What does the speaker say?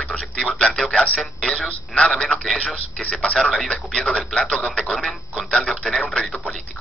Y proyectivo el planteo que hacen, ellos, nada menos que ellos, que se pasaron la vida escupiendo del plato donde comen, con tal de obtener un rédito político.